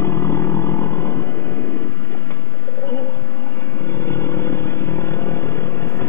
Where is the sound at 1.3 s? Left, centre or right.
Left.